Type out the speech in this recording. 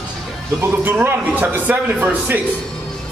The book of Deuteronomy, chapter 7 and verse 6.